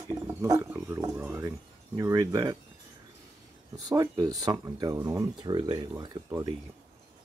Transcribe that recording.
Look at the little writing. Can you read that? It's like there's something going on through there, like a bloody...